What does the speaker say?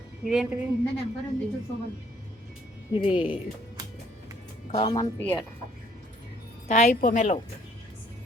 ఇదేంటిది? ఇది common pear, Thai పొమెలో.